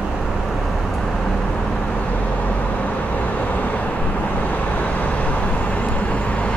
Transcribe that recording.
(no speech)